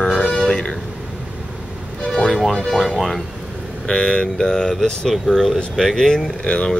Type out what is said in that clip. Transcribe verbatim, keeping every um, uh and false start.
Liter, forty-one point one. And uh, this little girl is begging, along with